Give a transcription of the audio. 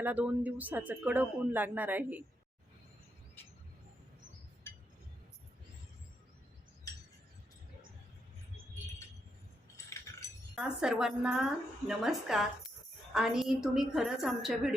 त्याला 2 दिवसाचं कडक ऊन लागणार आहे. सर्वांना नमस्कार. आणि तुम्ही खरंच आमच्या व्हिडिओ.